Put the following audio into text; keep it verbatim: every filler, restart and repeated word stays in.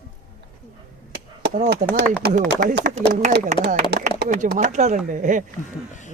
తర్వాత నా ఇప్పుడు పరిస్థితులు ఉన్నాయి కదా, ఇంకా కొంచెం మాట్లాడండి.